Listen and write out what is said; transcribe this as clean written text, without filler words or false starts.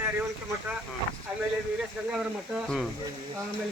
ರೇವಣಕಿ ಮಠ, ಆಮೇಲೆ ವೀರೇಶ್ ಗಂಗಾಧರ ಮಠ, ಆಮೇಲೆ.